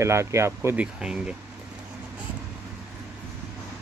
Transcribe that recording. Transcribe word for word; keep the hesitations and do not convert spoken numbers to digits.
चला के आपको दिखाएंगे।